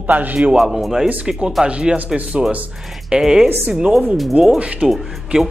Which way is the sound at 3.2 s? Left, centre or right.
Centre.